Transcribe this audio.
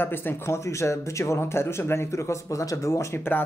Jest ten konflikt, że bycie wolontariuszem dla niektórych osób oznacza wyłącznie pracę.